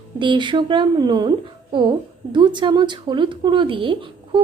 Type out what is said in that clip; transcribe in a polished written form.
150 গ্রাম নুন ও 2 চামচ হলুদ গুঁড়ো দিয়ে খুব